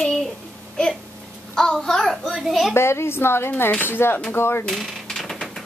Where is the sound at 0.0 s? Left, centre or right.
Centre.